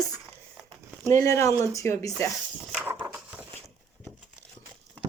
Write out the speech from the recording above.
Neler anlatıyor bize?